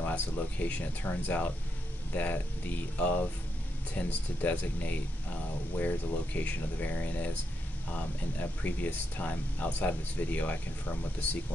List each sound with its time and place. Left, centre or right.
0.1 s speech: left